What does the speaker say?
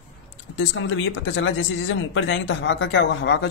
तो इसका मतलब ये पता चला जैसे जैसे हम ऊपर जाएंगे तो हवा का क्या होगा, हवा का।